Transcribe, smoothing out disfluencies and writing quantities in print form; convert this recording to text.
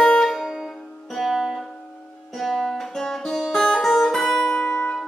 (no speech)